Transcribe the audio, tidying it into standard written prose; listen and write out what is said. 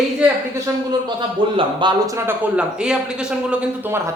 এই যে অ্যাপ্লিকেশনগুলোর কথা বললাম বা আলোচনাটা করলাম, এই অ্যাপ্লিকেশনগুলো কিন্তু তোমার হাতে।